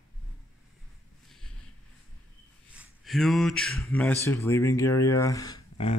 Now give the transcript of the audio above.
Huge, massive living area and